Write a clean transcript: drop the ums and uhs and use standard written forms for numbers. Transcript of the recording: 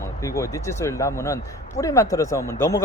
그리고 니치솔 나무는 뿌리만 틀어서 하면 넘어가.